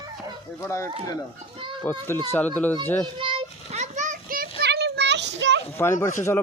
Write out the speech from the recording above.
প্রস্তুত তুলেছে, আলু তুলে দিচ্ছে, পানি পড়ছে, চলো।